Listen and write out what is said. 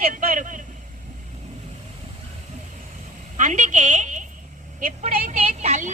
చెప్పరు. అందుకే ఎప్పుడైతే తల్లి.